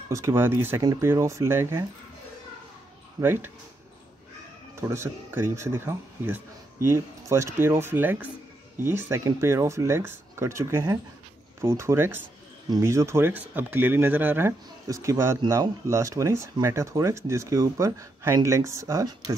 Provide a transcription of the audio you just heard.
उसके बाद ये second pair of leg है, राइट। थोड़ा सा करीब से दिखाओ, यस, ये first pair of legs, ये second pair of legs cut चुके हैं। प्रोथोरेक्स, मीजोथोरेक्स अब क्लियरली नज़र आ रहा है। उसके बाद now last one is metathorax, जिसके ऊपर hind legs are.